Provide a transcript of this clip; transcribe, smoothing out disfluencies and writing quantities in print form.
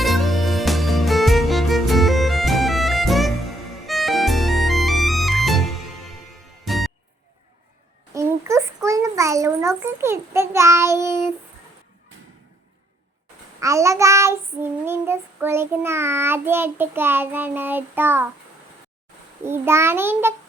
എനിക്ക് സ്കൂളിൽ നിന്ന് ബലൂണൊക്കെ കിട്ടും ഗൈസ്. അല്ല ഗൈസ്, ഇന്ന് എന്റെ സ്കൂളിലേക്ക് ഞാൻ ആദ്യമായിട്ട് കയറാണ് കേട്ടോ. ഇതാണ് എന്റെ.